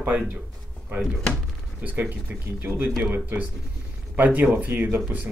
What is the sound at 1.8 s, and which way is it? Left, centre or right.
Speech, right.